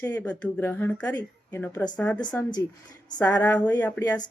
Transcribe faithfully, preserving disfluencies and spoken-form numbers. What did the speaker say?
એ બધું ગ્રહણ કરી એનો પ્રસાદ સમજી, સારા હોય આપણી.